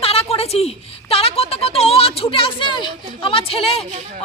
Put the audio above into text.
তাড়া করেছি, তাড়া করতে করতে ও আর ছুটে আসে আমার ছেলে।